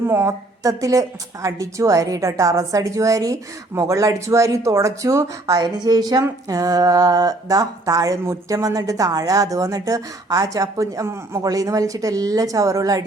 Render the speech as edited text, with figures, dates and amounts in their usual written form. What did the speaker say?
മൊത്തത്തിൽ അടിച്ചു വാരി കേട്ടോ. ടെറസ് അടിച്ചു വാരി, മുകളിൽ അടിച്ചു വാരി തുടച്ചു. അതിന് ശേഷം ഇതാ താഴെ മുറ്റം വന്നിട്ട് താഴെ അത് വന്നിട്ട് ആ ചപ്പ് മുകളിൽ നിന്ന് വലിച്ചിട്ട് എല്ലാ ചവറുകളും.